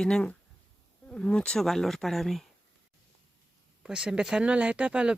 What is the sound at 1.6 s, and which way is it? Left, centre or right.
Speech, centre.